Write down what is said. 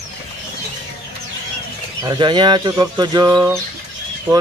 Harganya cukup 70.